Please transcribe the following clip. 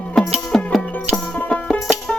(no speech)